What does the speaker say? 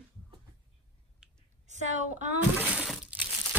So,